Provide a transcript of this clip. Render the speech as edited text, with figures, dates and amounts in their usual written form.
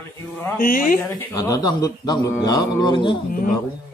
Ih. Ada dangdut, dangdut ya keluarnya itu baru.